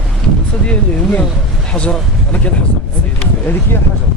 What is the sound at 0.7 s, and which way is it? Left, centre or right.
Speech, left.